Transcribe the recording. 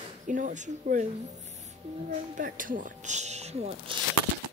You know what? Just run back to lunch. Lunch.